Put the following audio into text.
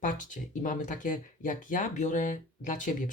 Patrzcie, i mamy takie, jak ja biorę dla Ciebie.